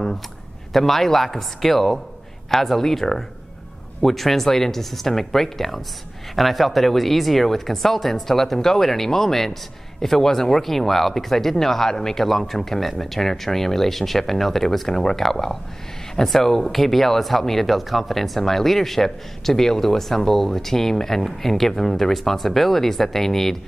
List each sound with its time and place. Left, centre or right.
0.7 s speech: centre
12.3 s speech: centre